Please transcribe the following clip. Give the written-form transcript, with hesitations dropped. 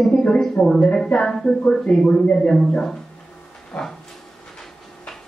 Sentito rispondere: tanto i colpevoli li abbiamo già. Ah.